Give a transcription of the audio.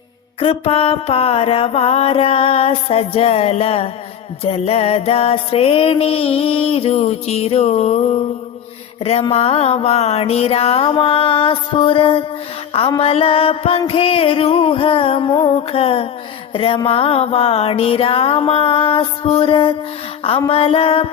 ಕೃಪಾ ಪಾರವಾರ ಸಜಲ ಜಲದ ಶ್ರೇಣಿ ರುಚಿರೋ ರಮಾವಾಣಿ ರಾಮಾ ಸ್ಫುರತ್ ಅಮಲ ಪಂಖೇರುಹ ಮುಖ ರಮಾವಾಣಿ ರಾಮಾ ಸ್ಫುರತ್ ಅಮಲ.